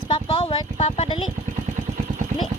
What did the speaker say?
Papa, work, Papa, dali. Dali.